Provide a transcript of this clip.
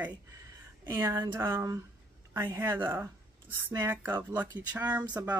And I had a snack of Lucky Charms about